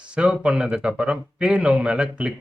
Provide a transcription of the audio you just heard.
Save பண்ணதுக்கப்புறம் பே now மேலே click.